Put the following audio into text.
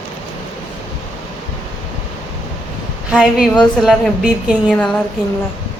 Hi viewers, எல்லோரும் எப்படி இருக்கீங்க? நல்லா இருக்கீங்களா?